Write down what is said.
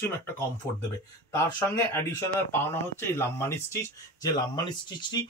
একটা কমফোর্ট দেবে। তার সঙ্গে অ্যাডিশনাল পাওনা হচ্ছে এই লাম্বানি স্টিচ, যে লাম্বানি স্টিচটি।